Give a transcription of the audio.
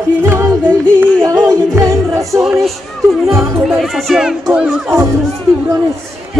Final del día, hoy entré en razones, tuve una conversación con los otros tiburones.